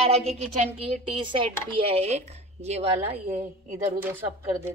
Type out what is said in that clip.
के किचन की ये टी सेट भी है एक, ये वाला, ये इधर उधर सब कर देते।